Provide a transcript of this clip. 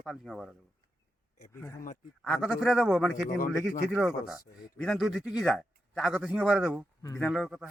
পান ছিঙা পৰা যাব। এবিঘা মাটিত আগতে ফিৰা যাব, মানে খেতি লেগি খেতিৰ লগত কথা। বিধানটো যদি টিকি যায়, আগতে ছিঙিব পৰা যাব, বিধানৰ লগত কথা।